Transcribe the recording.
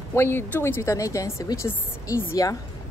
When you do it with an agency, which is easier.